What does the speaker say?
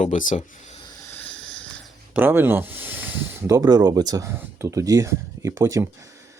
Робиться правильно, добре робиться, то тоді і потім.